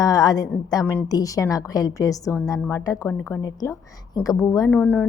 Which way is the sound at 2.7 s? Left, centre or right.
Left.